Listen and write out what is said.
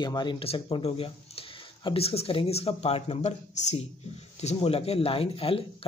हमारे intersect point हो गया। अब डिस्कस करेंगे इसका part number C, जिसमें बोला गया लाइन एल।